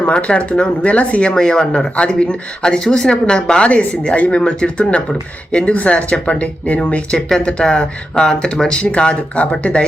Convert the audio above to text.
మాట్లాడుతున్నావు, నువ్వెలా సీఎం అయ్యావు అన్నారు. అది చూసినప్పుడు నాకు బాధ వేసింది. అయ్యి మిమ్మల్ని తిడుతున్నప్పుడు ఎందుకు సార్ చెప్పండి, నేను మీకు చెప్పేంతటి మనిషిని కాదు కాబట్టి.